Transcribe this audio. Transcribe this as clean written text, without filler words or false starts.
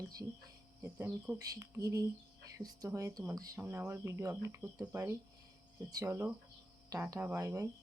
বলছি, যাতে আমি খুব শিগগিরই সুস্থ হয়ে তোমাদের সামনে আবার ভিডিও আপলোড করতে পারি। তো চলো, tata, bye bye.